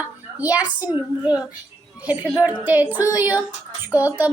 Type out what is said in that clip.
Yersin yumruğu. Happy birthday to you. Çikolata.